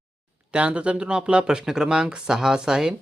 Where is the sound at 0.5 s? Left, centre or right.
Right.